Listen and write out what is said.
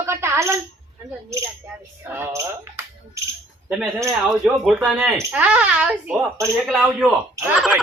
કરતા હાલો ને. અંદર નિરાંતે આવીશ. હા. તમે છે ને આવજો, ભૂલતા નહીં. હા, આવશે. હો, પણ એકલા આવજો. હવે ભાઈ.